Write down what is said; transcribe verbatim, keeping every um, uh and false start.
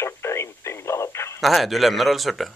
Surte är inte inblandat. Nej, du lämnar Olle Surte?